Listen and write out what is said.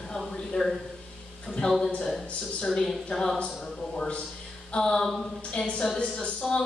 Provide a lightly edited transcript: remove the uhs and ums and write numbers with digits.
Were either compelled into subservient jobs or worse. And so this is a song.